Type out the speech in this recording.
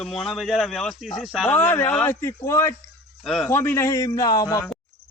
મોણા બજારા વ્યવસ્થિત છે, સારા. બહુ વ્યવસ્થિત, કોઈ ખોમી નહીં એમના આમાં.